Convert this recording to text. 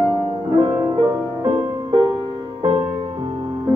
(no speech)